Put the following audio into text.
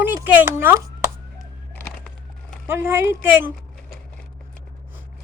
นี่เก่งเนาะ คนไทยนี่เก่ง